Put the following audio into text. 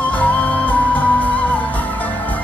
(no speech)